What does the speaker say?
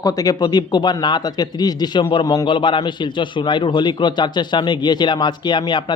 থেকে প্রদীপ কুমার নাথ। আজকে 30 ডিসেম্বর মঙ্গলবার আমি শিলচর সোনাইরোড হলিক্রস চার্চের সামনে গিয়েছিলাম। আজকে আমি আপনাদের।